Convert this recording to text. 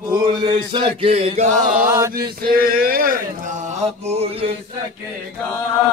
भूल सकेगा जिसे ना भूल सकेगा।